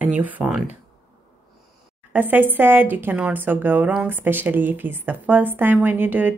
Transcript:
A new phone. As I said, you can also go wrong, especially if it's the first time when you do